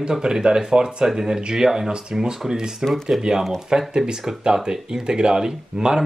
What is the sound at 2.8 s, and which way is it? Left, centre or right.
Speech, centre.